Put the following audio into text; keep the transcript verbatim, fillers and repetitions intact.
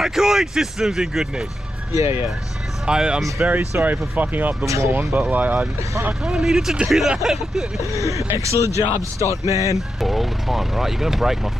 My cooling system's in good nick. Yeah, yeah. I, I'm very sorry for fucking up the lawn, but like I, I kind of needed to do that. Excellent job, stunt man. All the time, right? You're gonna break my